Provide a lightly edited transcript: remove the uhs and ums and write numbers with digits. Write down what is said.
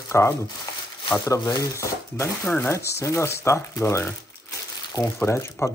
Mercado através da internet, sem gastar, galera, com frete.